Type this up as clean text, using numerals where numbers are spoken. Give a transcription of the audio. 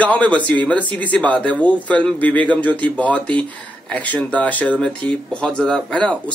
गांव में बसी हुई, मतलब सीधी सी बात है। वो फिल्म विवेगम जो थी बहुत ही एक्शन था, शहर में थी बहुत ज्यादा, है ना।